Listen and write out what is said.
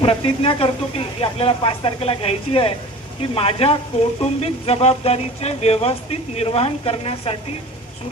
प्रतिज्ञा करतो की ही आपल्याला 5 तारखेला घ्यायची आहे की माझ्या कौटुंबिक जबाबदारीचे व्यवस्थित निर्वहन करण्यासाठी.